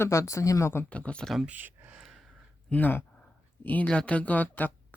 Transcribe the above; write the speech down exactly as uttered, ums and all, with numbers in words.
Bardzo nie mogłem tego zrobić. No i dlatego tak.